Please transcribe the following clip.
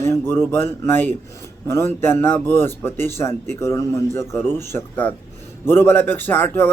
गुरुबल नाही, म्हणून त्यांना बृहस्पती शांती करून मुंज करू शकतात. गुरुबलापेक्षा आठव्या.